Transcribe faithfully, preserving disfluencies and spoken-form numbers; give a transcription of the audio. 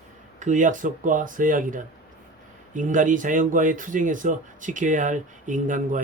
그 약속과 서약이란 인간이 자연과의 투쟁에서 지켜야 할 인간과의